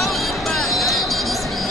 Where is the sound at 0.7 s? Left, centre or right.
Centre.